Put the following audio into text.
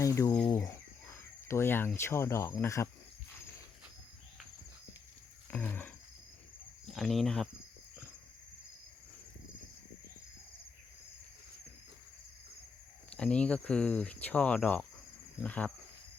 ให้ดู ตัวอย่างช่อดอกนะครับ อันนี้นะครับ อันนี้ก็คือช่อดอก นะครับ